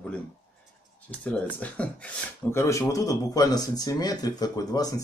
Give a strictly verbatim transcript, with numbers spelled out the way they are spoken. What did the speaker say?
Блин, все стирается. Ну, короче, вот тут вот буквально сантиметрик такой, два сантиметра.